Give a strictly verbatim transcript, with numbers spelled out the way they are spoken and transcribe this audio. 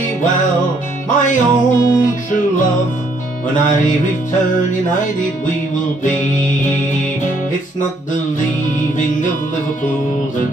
Well, my own true love, when I return united we will be. It's not the leaving of Liverpool that